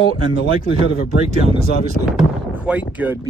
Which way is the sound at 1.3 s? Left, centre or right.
Right.